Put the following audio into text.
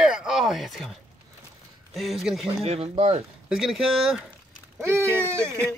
Oh, yeah, it's coming. It's gonna come. Giving birth. It's gonna come. It's gonna come.